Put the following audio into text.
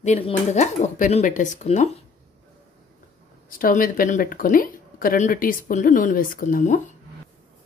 దీనికి ముందుగా ఒక పెనం పెట్టేసుకుందాం. స్టవ్ మీద పెనం పెట్టుకొని ఒక 2 టీ స్పూన్లు నూనె వేసుకుందాము.